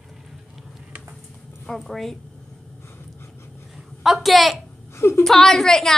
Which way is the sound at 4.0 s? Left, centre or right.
Centre.